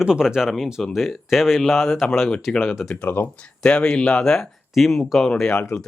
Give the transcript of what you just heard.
வெறுப்பு பிரச்சாரம் மீன்ஸ் வந்து தேவையில்லாத தமிழக வெற்றி கழகத்தை திட்டுறதும், தேவையில்லாத திமுகவினுடைய ஆட்கள்.